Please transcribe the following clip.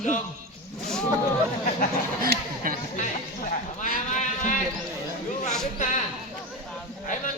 ลง เอาไหมเอาไหมเอาไหมยกขาขึ้นมา ให้มัน